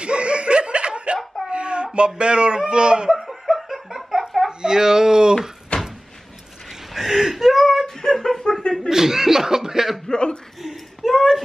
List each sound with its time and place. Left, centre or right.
0.0 s laughter: right
1.5 s a sound: right
2.0 s a man's voice: right
3.1 s laughter: centre
4.5 s speech: right
5.7 s door: left
6.9 s whimper: centre
7.8 s a sound: centre
8.5 s chuckle: left
8.8 s speech: centre
10.0 s speech: left
10.6 s a sound: centre